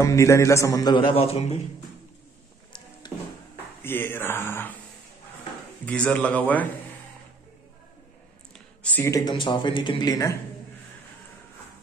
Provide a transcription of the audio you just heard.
नीला नीला समंदर हो रहा है बाथरूम भी। ये रहा गीजर लगा हुआ है, सीट एकदम साफ है, neat and clean है।